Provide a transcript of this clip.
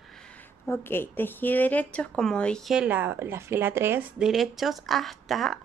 Ok, tejí derechos, como dije, la fila 3, derechos hasta